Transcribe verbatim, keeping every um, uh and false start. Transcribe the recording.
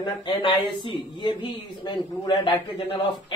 N I S C, ये भी इसमें इंक्लूड है। Director general of.